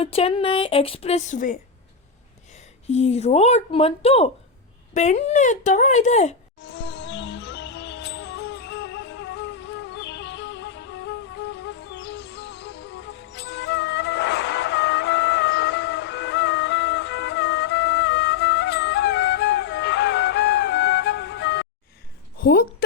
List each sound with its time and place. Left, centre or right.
0.0 s a woman's voice: left
2.9 s a woman's voice: left
6.7 s music: left
22.4 s a sound: left